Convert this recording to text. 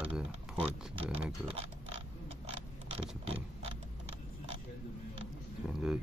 的 port 的那个在这边，这边就。